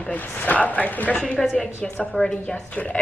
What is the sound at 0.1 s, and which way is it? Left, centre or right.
Speech, left.